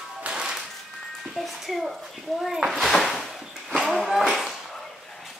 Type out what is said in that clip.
It's to what? All of us?